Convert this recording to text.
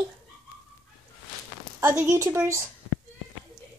Other YouTubers.